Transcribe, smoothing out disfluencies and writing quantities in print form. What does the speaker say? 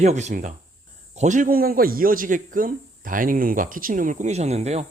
하고 있습니다. 거실 공간과 이어지게끔 다이닝 룸과 키친 룸을 꾸미셨는데요.